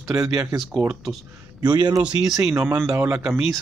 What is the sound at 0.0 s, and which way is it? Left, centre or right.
Speech, right.